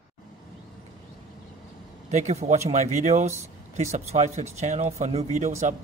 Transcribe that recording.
Thank you for watching my videos. Please subscribe to the channel for new videos up.